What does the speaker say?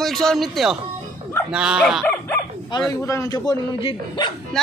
Igsoon nito. Na Ano yung utang ng chupon ng jib?